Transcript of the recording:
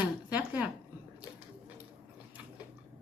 แซ่บแซ่บ